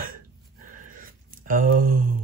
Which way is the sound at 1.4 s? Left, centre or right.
Right.